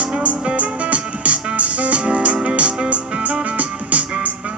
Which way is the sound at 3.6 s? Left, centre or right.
Right.